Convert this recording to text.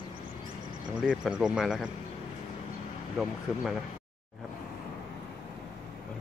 ต้องรีบก่อนลมมาแล้วครับ ลมครึ้มมาแล้วนะครับ